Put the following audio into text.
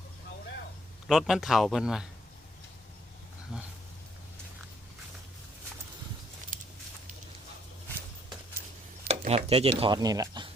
รถมันเถ่าเพิ่นมา ครับเดี๋ยวจะถอดนี่แหละ